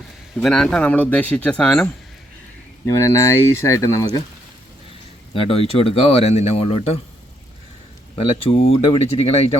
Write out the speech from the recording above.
ഇവനാട്ടാ നമ്മൾ ഉദ്ദേശിച്ച സാധനം. ഇവനെ നൈസായിട്ട് നമുക്ക് ഇങ്ങോട്ട് ഒഴിച്ചു കൊടുക്കുക ഓരോന്നിന്റെ മുകളിലോട്ട്. നല്ല ചൂട് പിടിച്ചിരിക്കണ ഐറ്റം.